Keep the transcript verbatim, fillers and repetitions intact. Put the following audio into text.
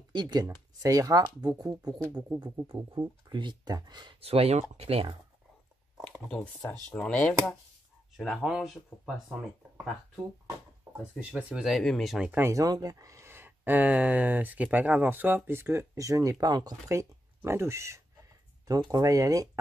Heat gun. Ça ira beaucoup, beaucoup, beaucoup, beaucoup, beaucoup plus vite. Soyons clairs. Donc ça, je l'enlève. Je l'arrange pour pas s'en mettre partout. Parce que je sais pas si vous avez vu, mais j'en ai plein les ongles. Euh, ce qui n'est pas grave en soi, puisque je n'ai pas encore pris ma douche. Donc, on va y aller.